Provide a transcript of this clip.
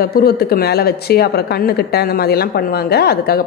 புருவத்துக்கு மேலே வச்சு அப்புறம் கண்ணுக்கிட்ட அந்த மாதிரியெல்லாம் பண்ணுவாங்க. அதுக்காக.